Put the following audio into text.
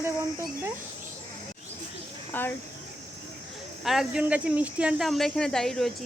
গন্তব্যে। আর আর একজন গেছে মিষ্টি আনতে, আমরা এখানে দাঁড়িয়ে রয়েছি।